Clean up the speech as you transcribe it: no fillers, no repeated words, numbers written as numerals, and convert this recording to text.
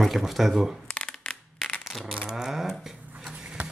Και από αυτά εδώ. Τρακ.